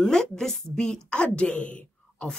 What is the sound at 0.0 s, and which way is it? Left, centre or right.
A woman's voice, centre.